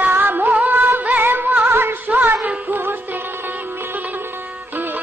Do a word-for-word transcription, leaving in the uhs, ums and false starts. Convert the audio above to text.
Madhe ma lëshon kushtrimin.